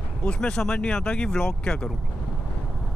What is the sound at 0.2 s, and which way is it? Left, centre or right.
Speech, left.